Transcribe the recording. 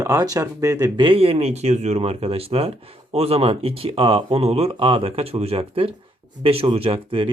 A çarpı B'de B yerine 2 yazıyorum arkadaşlar. O zaman 2A 10 olur. A da kaç olacaktır? 5 olacaktır.